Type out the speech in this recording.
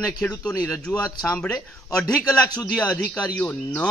અને ખેડૂતોની રજૂઆત સાંભળે. 2.5 કલાક સુધી આ અધિકારીઓ ન